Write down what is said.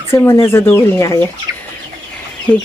Це мене задовольняє.